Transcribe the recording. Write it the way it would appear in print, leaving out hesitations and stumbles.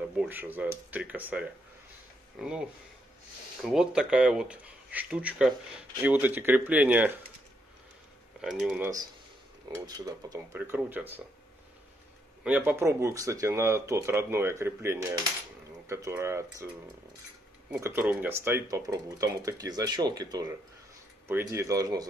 Больше за 3 косаря. Ну, вот такая вот штучка. И вот эти крепления, они у нас вот сюда потом прикрутятся. Ну, я попробую, кстати, на тот родное крепление, которое у меня стоит, попробую. Там вот такие защелки тоже. По идее, должно.